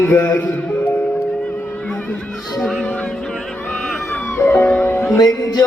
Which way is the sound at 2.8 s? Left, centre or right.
Centre.